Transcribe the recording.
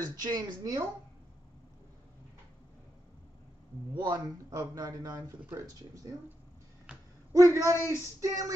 James Neal. 1 of 99 for the Preds, James Neal. We've got a Stanley